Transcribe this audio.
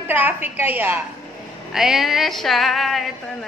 Traffic kaya. Ayan na siya. Ito na.